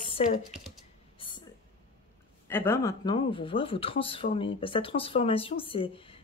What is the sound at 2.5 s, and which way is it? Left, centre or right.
Speech, centre.